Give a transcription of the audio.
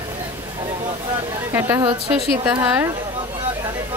এটা হচ্ছে সীতাহার।